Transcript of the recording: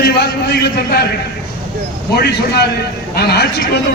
வாக்குறுதிகளை தந்தார்கள். மோடி சொன்னாரு, நான் ஆட்சிக்கு வந்த.